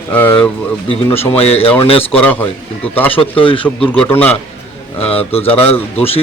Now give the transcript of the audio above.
বিভিন্ন সময়ে অ্যাওয়ারনেস করা হয়, কিন্তু তা সত্ত্বেও এইসব দুর্ঘটনা, তো যারা দোষী।